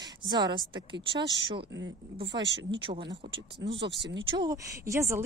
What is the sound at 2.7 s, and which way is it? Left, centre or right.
Speech, centre.